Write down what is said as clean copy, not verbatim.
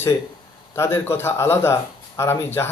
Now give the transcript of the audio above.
তাদের কথা আলাদা, আর আমি।